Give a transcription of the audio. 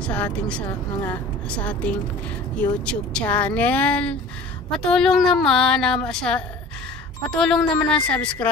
Sa ating YouTube channel. Patulong naman ang subscribe.